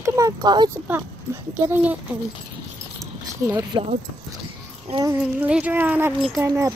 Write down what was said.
My cards about getting it and another vlog. And later on, I'm gonna.